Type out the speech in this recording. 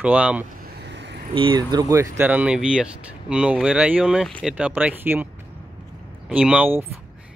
Шуам. И с другой стороны въезд в новые районы, это Апрахим и Мауф.